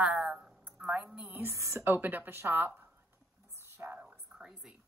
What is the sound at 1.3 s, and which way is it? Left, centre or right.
Speech, right.